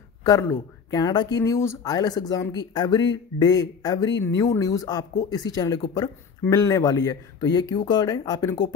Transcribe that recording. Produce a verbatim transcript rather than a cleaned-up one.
कर लो। कनाडा की news, I L S exam की every day every new news आपको इसी चैनल के ऊपर मिलने वाली है। तो ये क्यू कार्ड है, आप इनको।